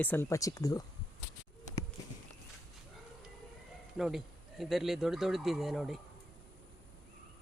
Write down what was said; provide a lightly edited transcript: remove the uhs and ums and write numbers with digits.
ಸ್ವಲ್ಪ ಚಿಕ್ಕದು ನೋಡಿ. ಇದರಲ್ಲಿ ದೊಡ್ಡ ದೊಡ್ಡದಿದೆ ನೋಡಿ.